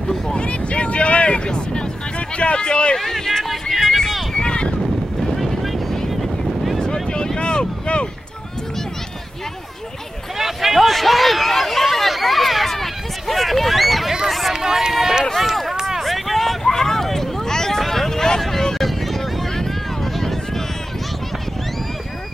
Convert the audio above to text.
Move on. Good, Jilly. Good job, Jilly. Go, Jilly, go, go. Don't do that. Go, Kate! This close together. Spread out. Spread out. Move down.